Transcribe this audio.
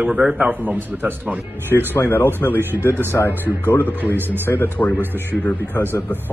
There were very powerful moments of the testimony. She explained that ultimately she did decide to go to the police and say that Tory was the shooter because of the